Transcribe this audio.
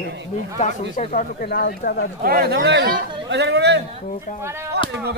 मीता suicide के नाल।